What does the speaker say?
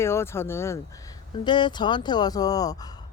저는. 근데 저한테 와서.